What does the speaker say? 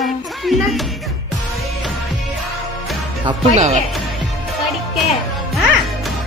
அப்படின்னா படிக்க.